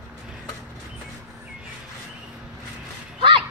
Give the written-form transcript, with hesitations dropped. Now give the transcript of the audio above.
Hi!